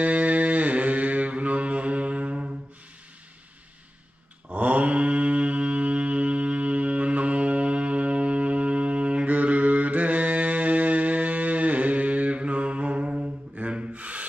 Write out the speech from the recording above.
Namo. Om Namo Gurudev Namo. In.